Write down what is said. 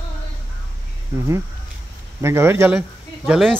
Venga, a ver, ya le.